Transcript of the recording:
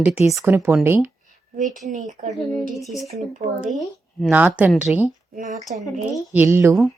తీసుకుని పోండి. వీటిని ఇక్కడ నుండి తీసుకుని పోండి. నా తండ్రి నా తండ్రి ఇల్లు.